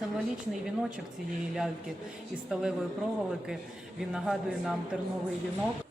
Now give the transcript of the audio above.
Символічний віночок цієї ляльки із сталевої проволоки, він нагадує нам терновий вінок.